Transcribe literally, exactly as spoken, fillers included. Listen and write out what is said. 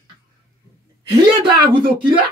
Niĩ ndaguthũkire.